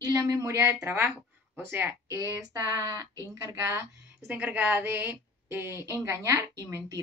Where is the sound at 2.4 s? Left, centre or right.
Right.